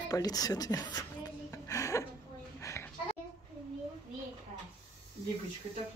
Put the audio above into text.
Полицию отвезут. Викочка, так.